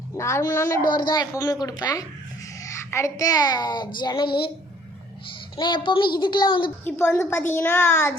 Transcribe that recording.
நார்மலான டோர் தான் எப்போவுமே கொடுப்பேன். அடுத்த ஜன்னல். நான் எப்போவுமே இதுக்கெலாம் வந்து இப்போ வந்து பார்த்தீங்கன்னா.